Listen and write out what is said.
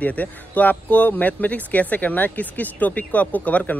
दिए थे। तो आपको मैथमेटिक्स कैसे करना है, किस किस टॉपिक को आपको कवर करना।